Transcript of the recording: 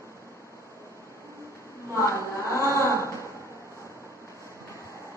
माला।